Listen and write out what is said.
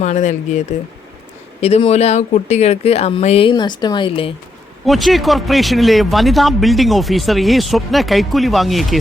നൽകിയത്. ഇതുമൂലം ആ കുട്ടികൾക്ക് അമ്മയെയും നഷ്ടമായില്ലേ? കൊച്ചി കോർപ്പറേഷനിലെ വനിതാ building officer A സ്വപ്ന കൈക്കൂലി വാങ്ങിയ.